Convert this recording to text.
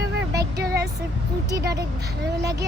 আমার ম্যাকডোনাল্ডসের পুটিন অনেক ভালো লাগে।